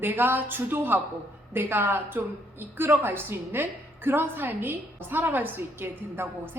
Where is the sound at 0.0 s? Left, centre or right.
Right.